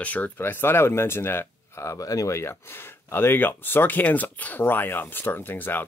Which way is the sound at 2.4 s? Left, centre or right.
Left.